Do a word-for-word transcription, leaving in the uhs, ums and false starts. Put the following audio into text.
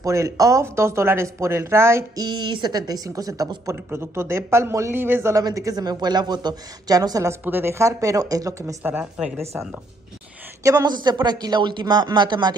Por el Off, dos dólares por el Right y setenta y cinco centavos por el producto de Palmolive. Solamente que se me fue la foto. Ya no se las pude dejar, pero es lo que me estará regresando. Ya vamos a hacer por aquí la última matemática.